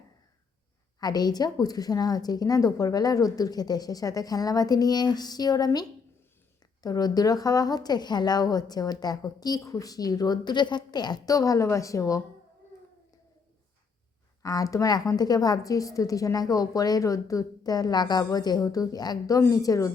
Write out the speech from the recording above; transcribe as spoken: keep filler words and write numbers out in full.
আর এই যে পুচকুসোনা হচ্ছে কিনা দুপুরবেলা রোদ্দুর খেতে এসে সাথে খেলনাপাতি নিয়ে এসেছি ওর আমি। তো রোদ্দুরও খাওয়া হচ্ছে, খেলাও হচ্ছে। ও দেখো কি খুশি, রোদ্দুরে থাকতে এত ভালোবাসে ও। আর তোমার এখন থেকে ভাবছি স্তুতি সোনাকে ওপরে রোদ্দুরটা লাগাবো, যেহেতু একদম নিচে রোদ্দুর।